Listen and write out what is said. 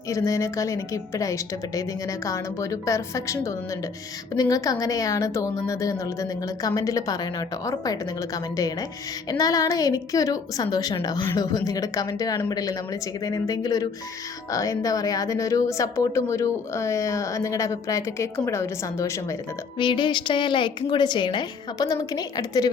ഇരുന്നതിനേക്കാൾ എനിക്ക് ഇപ്പോഴാണ് ഇഷ്ടപ്പെട്ടത്. ഇതിങ്ങനെ കാണുമ്പോൾ ഒരു പെർഫെക്ഷൻ തോന്നുന്നുണ്ട്. അപ്പോൾ നിങ്ങൾക്ക് അങ്ങനെയാണ് തോന്നുന്നത് എന്നുള്ളത് നിങ്ങൾ കമൻറ്റിൽ പറയണം കേട്ടോ. ഉറപ്പായിട്ടും നിങ്ങൾ കമൻറ്റ് ചെയ്യണേ, എന്നാലാണ് എനിക്കൊരു സന്തോഷം ഉണ്ടാവുള്ളൂ. നിങ്ങളുടെ കമൻറ്റ് കാണുമ്പോഴല്ലേ നമ്മൾ ചെയ്തതിന് എന്തെങ്കിലും ഒരു എന്താ പറയുക, അതിനൊരു സപ്പോർട്ടും ഒരു നിങ്ങളുടെ അഭിപ്രായമൊക്കെ കേൾക്കുമ്പോഴാണ് ഒരു സന്തോഷം വരുന്നത്. വീഡിയോ ഇഷ്ടമായാൽ ലൈക്കും കൂടെ ചെയ്യണേ. അപ്പോൾ നമുക്കിനി അടുത്തൊരു